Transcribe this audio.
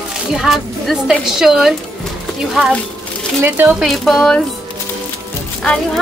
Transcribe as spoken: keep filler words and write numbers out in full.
You have this texture, you have glitter papers, and you have.